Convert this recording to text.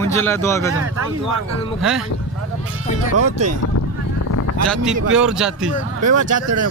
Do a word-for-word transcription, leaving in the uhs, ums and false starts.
मुंहिंजे लाइ दुआ कजो। हैं? बहुत। जाति प्योर जाति। प्योर जाति।